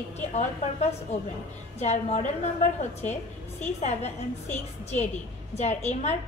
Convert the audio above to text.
একটি all purpose oven, যার model number হচ্ছে C76JD, যার MRP।